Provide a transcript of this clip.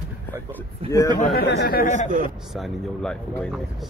Yeah, man, that's good stuff. Signing your life away, niggas.